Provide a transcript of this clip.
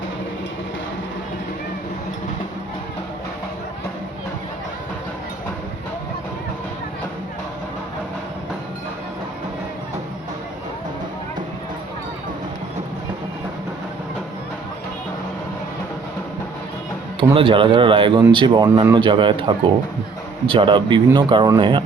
তোমরা যারা যারা রায়গঞ্জে বা অন্যান্য জায়গায় থাকো, যারা বিভিন্ন কারণে।